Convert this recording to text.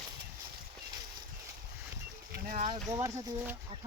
અને આ ગવાર છે તે આખા.